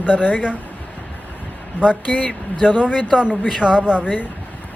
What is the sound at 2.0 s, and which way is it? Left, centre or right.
Speech, left.